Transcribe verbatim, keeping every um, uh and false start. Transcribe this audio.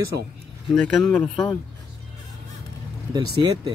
Eso. ¿De qué número son? Del siete.